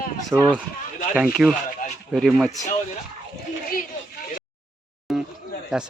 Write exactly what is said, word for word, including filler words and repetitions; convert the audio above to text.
So thank you very much. या.